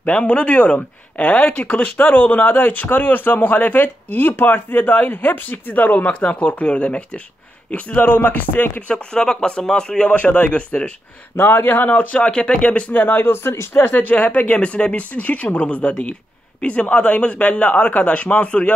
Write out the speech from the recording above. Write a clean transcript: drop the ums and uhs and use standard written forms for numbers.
Ben bunu diyorum. Eğer ki Kılıçdaroğlu'nu aday çıkarıyorsa muhalefet İyi Parti'de dahil hepsi iktidar olmaktan korkuyor demektir. İktidar olmak isteyen kimse kusura bakmasın, Mansur Yavaş aday gösterir. Nagihan Alçı AKP gemisinden ayrılsın, isterse CHP gemisine binsin, hiç umurumuzda değil. Bizim adayımız belli arkadaş, Mansur Yavaş.